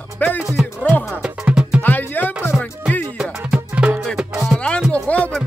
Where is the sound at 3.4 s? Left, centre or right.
Centre.